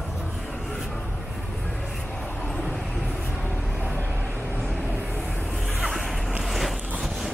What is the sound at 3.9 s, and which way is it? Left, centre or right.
Vehicle, right.